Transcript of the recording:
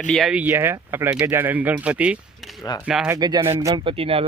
ગાડી આવી ગયા છે આપણા ગજાનન ગણપતિ. ના, ગજાનન ગણપતિના.